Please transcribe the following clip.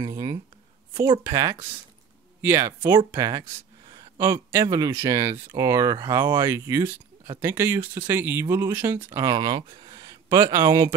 Four packs. Yeah, four packs of Evolutions, or how I think I used to say Evolutions. I don't know. But I opened.